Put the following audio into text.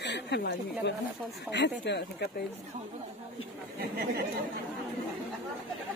Lagi.